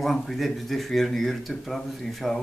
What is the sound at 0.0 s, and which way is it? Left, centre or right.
Speech, centre.